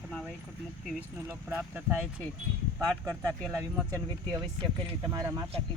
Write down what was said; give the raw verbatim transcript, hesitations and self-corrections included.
વૈકુંઠ મુક્તિ વિષ્ણુ લોક પ્રાપ્ત થાય છે. પાઠ કરતા પહેલાં વિમોચન વિધિ અવશ્ય કરવી. તમારા માતા પિતા.